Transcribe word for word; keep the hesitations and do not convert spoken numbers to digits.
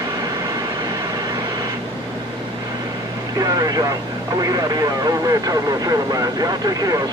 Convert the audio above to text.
Yeah, I heard y'all. I'm gonna get out of here. Old man talking to a friend of mine. Y'all take care.